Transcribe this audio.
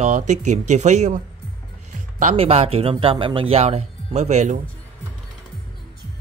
Cho tiết kiệm chi phí các bác. 83 triệu 500 em đang giao này, mới về luôn.